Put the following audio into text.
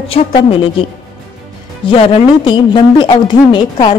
सुरक्षा कब मिलेगी? यह रणनीति लंबी अवधि में कारगर।